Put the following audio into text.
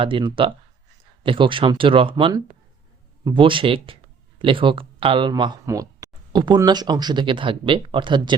স্বাধীনতা, লেখক শামসুর রহমান। বোশেখ, লেখক আল মাহমুদ। উপন্যাস অংশ থেকে থাকবে, অর্থাৎ।